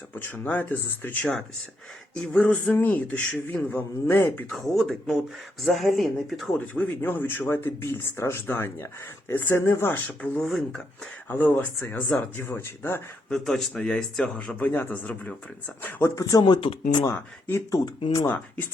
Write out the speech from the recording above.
Починаєте зустрічатися, і ви розумієте, що він вам не підходить, ну от взагалі не підходить, ви від нього відчуваєте біль, страждання. Це не ваша половинка. Але у вас цей азарт дівочий, да? Ну точно, я із цього жабенята зроблю принца. От по цьому і тут муа, і тут муа, і з